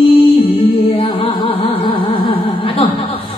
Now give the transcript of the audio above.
Ano?